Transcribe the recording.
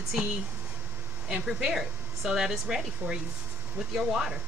Tea and prepare it so that it's ready for you with your water.